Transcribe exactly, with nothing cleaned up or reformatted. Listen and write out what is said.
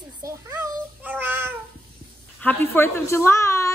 Say hi. Hello. Happy fourth of July.